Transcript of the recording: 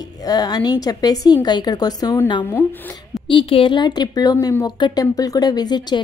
అని చెప్పేసి ఇంకా ఇక్కడికి వస్తూ ఉన్నాము. ఈ కేరళ ట్రిప్లో మేము ఒక్క టెంపుల్ కూడా విజిట్.